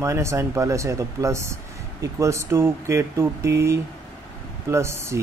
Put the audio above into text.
Minus sign पहले से है तो plus equals to K2T plus C।